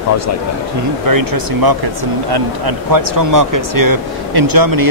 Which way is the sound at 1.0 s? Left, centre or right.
Right.